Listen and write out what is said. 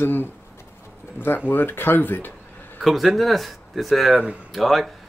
And that word COVID comes in, doesn't it? It's aye.